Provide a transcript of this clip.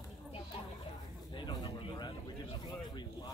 They don't know where they're at. We give them one free.